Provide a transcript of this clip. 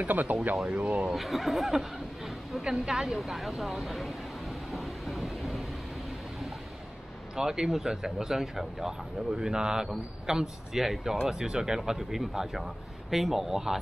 今日導遊嚟嘅喎。會更加了解咯，所以我對。我基本上成個商場就行咗個圈啦。咁今次只係做一個少少嘅記錄，一條片唔太長啦。希望我下。